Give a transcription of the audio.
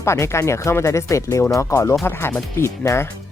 ปั่นด้วยกันเนี่ยเครื่องมันจะได้เสร็จเร็วเนาะก่อนรูปภาพถ่ายมันปิดนะ